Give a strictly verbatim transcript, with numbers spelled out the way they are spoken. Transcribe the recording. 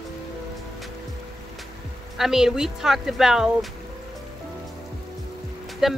I mean, we've talked about the